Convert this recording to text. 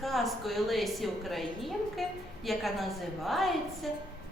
Казкою Лесі Українки, яка називається